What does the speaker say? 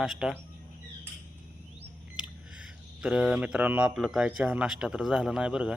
नाश्ता. तर मित्रांनो, आपलं काय चहा नाश्ता तर झाला नाही बरं का.